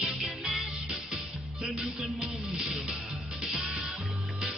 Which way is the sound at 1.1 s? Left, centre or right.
Centre.